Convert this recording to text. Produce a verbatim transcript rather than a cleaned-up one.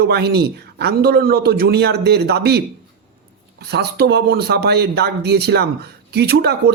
বাহিনী। আন্দোলনরত জুনিয়রদের দাবি, স্বাস্থ্য ভবন সাফাইয়ের ডাক দিয়েছিলাম, কিছুটা।